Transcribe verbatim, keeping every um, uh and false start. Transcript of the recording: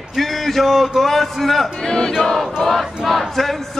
きゅう条壊すな。きゅう条壊すな。戦争。